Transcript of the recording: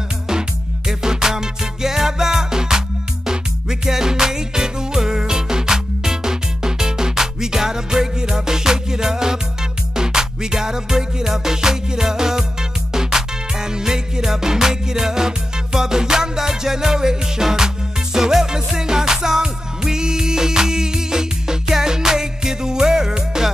If we come together, we can make it work. We gotta break it up, shake it up. We gotta break it up, shake it up, and make it up, make it up for the younger generation. So help me sing a song. We can make it work.